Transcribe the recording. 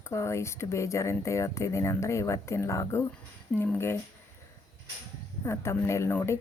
ಇಷ್ಟು ಬೇಜಾರಂತ ಹೇಳ್ತಿದ್ದೀನಿ ಅಂದರೆ, ಇವತ್ತಿನ ಲಾಗು ನಿಮಗೆ ತಮ್ನೇಲ್ ನೋಡಿ.